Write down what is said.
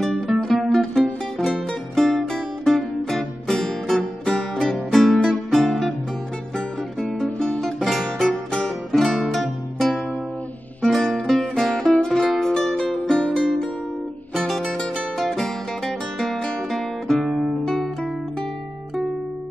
(no speech)